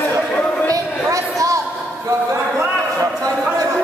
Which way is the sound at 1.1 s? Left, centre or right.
Right.